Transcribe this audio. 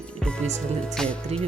ருபீஸ்லேருந்து 3.